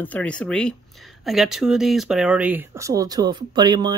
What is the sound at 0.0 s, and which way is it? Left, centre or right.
Speech, centre.